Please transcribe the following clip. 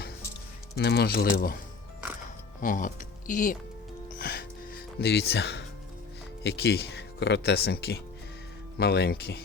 Неможливо. От. І дивіться, який коротесенький, маленький.